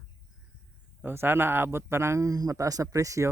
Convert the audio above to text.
So sana abot pa ng mataas na presyo.